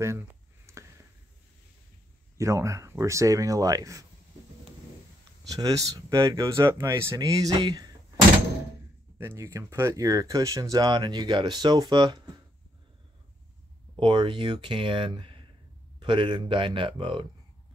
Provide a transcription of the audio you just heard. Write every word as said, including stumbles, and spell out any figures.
You don't, we're saving a life. So this bed goes up nice and easy. Then you can put your cushions on and you got a sofa, or you can put it in dinette mode.